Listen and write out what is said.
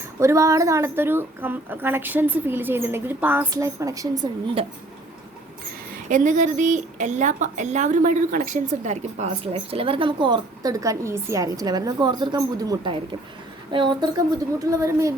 ഒരുപാട് നാളത്തെ ഒരു കണക്ഷൻസ് ഫീൽ ചെയ്യുന്നുണ്ടെങ്കിൽ ഒരു past life connections ഉണ്ട് എന്ന് കരുതി എല്ലാവരുമായിട്ടൊരു കണക്ഷൻസ് ഉണ്ടായിരിക്കും പാസ്റ്റ് ലൈഫ്. ചിലവരെ നമുക്ക് ഓർത്തെടുക്കാൻ ഈസി ആയിരിക്കും, ചിലവരെ നമുക്ക് ഓർത്തെടുക്കാൻ ബുദ്ധിമുട്ടായിരിക്കും. ഓർത്തെടുക്കാൻ ബുദ്ധിമുട്ടുള്ളവർ മേ.